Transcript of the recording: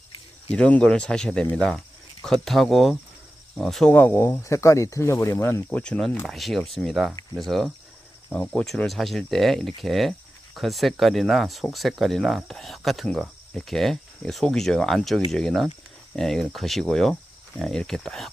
이런 걸 사셔야 됩니다. 겉하고 속하고 색깔이 틀려버리면 고추는 맛이 없습니다. 그래서 고추를 사실 때 이렇게 겉 색깔이나 속 색깔이나 똑같은 거, 이렇게 속이죠. 안쪽이죠. 여기는. 예, 이건 겉이고요. 예, 이렇게.